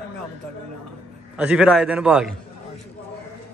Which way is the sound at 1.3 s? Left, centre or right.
Centre.